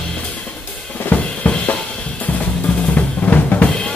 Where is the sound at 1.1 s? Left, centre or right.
Left.